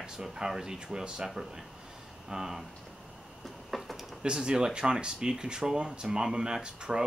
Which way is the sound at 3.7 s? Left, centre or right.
Centre.